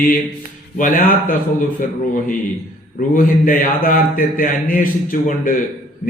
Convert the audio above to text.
വലാ തഖുദു ഫിർ റൂഹി, റൂഹിന്റെ യാഥാർത്ഥ്യത്തെ അന്വേഷിച്ചുകൊണ്ട്.